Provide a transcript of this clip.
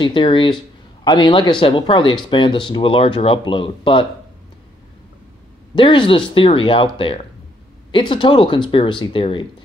Theories. I mean, like I said, we'll probably expand this into a larger upload, but there is this theory out there. It's a total conspiracy theory.